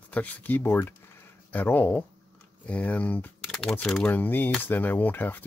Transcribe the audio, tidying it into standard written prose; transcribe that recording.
to touch the keyboard at all. And once I learn these, then I won't have